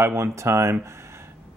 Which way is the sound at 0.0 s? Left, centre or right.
Right.